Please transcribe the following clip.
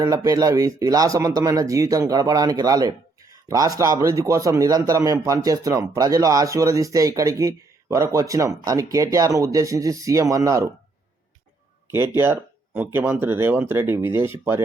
పేర్ల విలాసవంతమైన జీవితం గడపడానికి రాలే. రాష్ట్ర అభివృద్ధి కోసం నిరంతరం మేము పనిచేస్తున్నాం. ప్రజలు ఆశీర్వదిస్తే ఇక్కడికి వరకు వచ్చినాం అని కేటీఆర్ను ఉద్దేశించి సీఎం అన్నారు. కేటీఆర్ ముఖ్యమంత్రి రేవంత్ రెడ్డి విదేశీ పర్యటన.